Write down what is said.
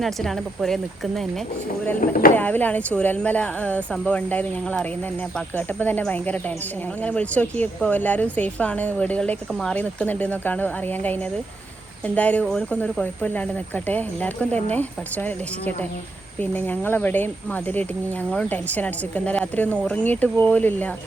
അടിച്ചിട്ടാണ് ഇപ്പോൾ പുരേ നിൽക്കുന്നത് തന്നെ. രാവിലെയാണ് ചൂരൽമല സംഭവം ഉണ്ടായത് ഞങ്ങൾ അറിയുന്നത് തന്നെ. അപ്പോൾ കേട്ടപ്പോൾ തന്നെ ഭയങ്കര ടെൻഷൻ. ഞങ്ങളിങ്ങനെ വിളിച്ചു നോക്കി, ഇപ്പോൾ എല്ലാവരും സേഫാണ്, വീടുകളിലേക്കൊക്കെ മാറി നിൽക്കുന്നുണ്ട് എന്നൊക്കെയാണ് അറിയാൻ കഴിഞ്ഞത്. എന്തായാലും ഓർക്കൊന്നും ഒരു കുഴപ്പമില്ലാണ്ട് നിൽക്കട്ടെ, എല്ലാവർക്കും തന്നെ പഠിച്ചവനെ രക്ഷിക്കട്ടെ. പിന്നെ ഞങ്ങളവിടെയും മതിലിടിഞ്ഞ് ഞങ്ങളും ടെൻഷൻ അടിച്ചിരിക്കുന്ന, രാത്രി ഒന്നും ഉറങ്ങിയിട്ട് പോലുമില്ല.